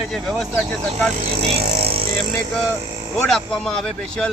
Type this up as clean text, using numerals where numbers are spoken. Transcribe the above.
જે વ્યવસ્થા છે સરકારશ્રીની કે એમને એક રોડ આપવામાં આવે સ્પેશિયલ.